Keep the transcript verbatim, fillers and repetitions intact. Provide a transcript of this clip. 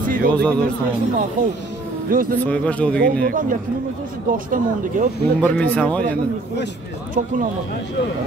Ёздаҳ ҳазор сомон. Соҳибаш додагӣ не. O'n bir ming somon yana.